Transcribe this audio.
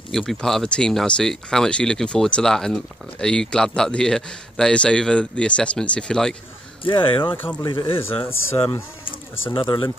You'll be part of a team now, so how much are you looking forward to that, and are you glad that that is over, the assessments, if you like? Yeah, I can't believe it is. It's another Olympic.